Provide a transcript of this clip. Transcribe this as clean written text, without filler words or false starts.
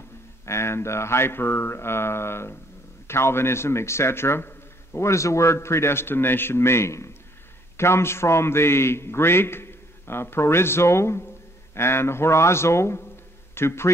And hyper Calvinism, etc. But what does the word predestination mean? It comes from the Greek proorizo and horizo, to